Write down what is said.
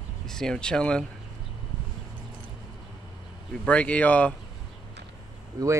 You see him chilling. We break it, y'all. We wait.